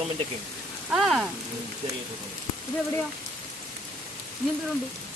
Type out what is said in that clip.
ആ, ചെറിയ ടൂർണമെന്റ്. ഇതെവിടെയാ? ഇനി എന്തോരുണ്ട്?